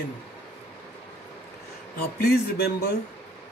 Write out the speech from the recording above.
Now please remember,